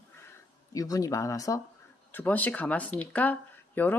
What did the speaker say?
유분이 많아서 두 번씩 감았으니까 여러.